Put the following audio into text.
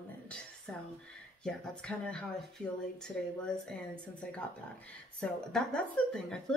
So yeah, that's kind of how I feel like today was, and since I got back. So that's the thing. I feel